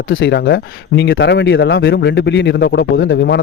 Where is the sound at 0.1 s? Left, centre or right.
Left.